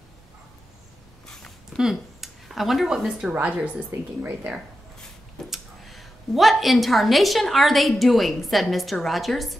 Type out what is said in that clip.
I wonder what Mr. Rogers is thinking right there. What in tarnation are they doing? Said Mr. Rogers.